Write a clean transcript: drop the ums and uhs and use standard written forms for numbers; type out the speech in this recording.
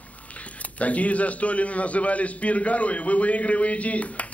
Такие застолья назывались пир горой. Вы выигрываете.